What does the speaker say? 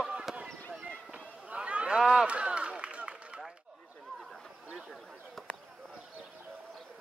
Μπράβο.